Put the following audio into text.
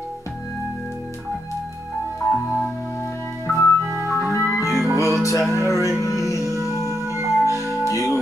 You will tarry. You.